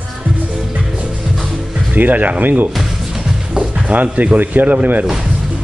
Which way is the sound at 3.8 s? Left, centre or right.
Right.